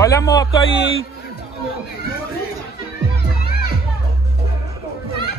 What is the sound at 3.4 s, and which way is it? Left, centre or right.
Music, left.